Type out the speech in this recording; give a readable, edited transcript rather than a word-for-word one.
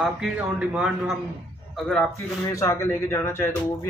आपकी on demand हम अगर आपकी कन्वेंस आके लेके जाना चाहे तो वो भी।